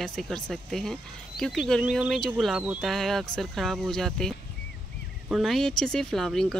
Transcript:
कैसे कर सकते हैं, क्योंकि गर्मियों में जो गुलाब होता है अक्सर ख़राब हो जाते हैं और ना ही अच्छे से फ्लावरिंग कर।